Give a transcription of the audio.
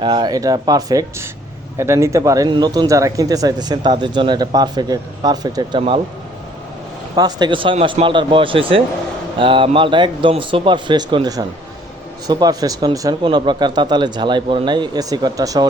এটা পারফেক্ট, এটা নিতে পারেন। নতুন যারা কিনতে চাইতেছেন তাদের জন্য এটা পারফেক্ট পারফেক্ট একটা মাল। 5 থেকে 6 মাস মালটার বয়স হয়েছে। মালটা একদম super fresh condition, super fresh condition, কোনো প্রকার তাতালে ঝালাই পড়ে নাই। এসি কটটা সহ।